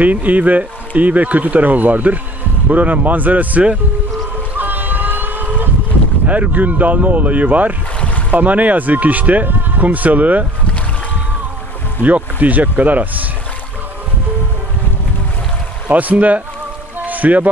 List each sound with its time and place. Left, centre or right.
0.0 s speech: right
4.6 s boat: right
6.2 s speech: right
12.0 s speech: right
15.9 s speech: right
17.0 s music: right